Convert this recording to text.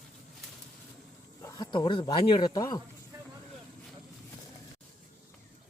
아따, 그래도 많이 열었다.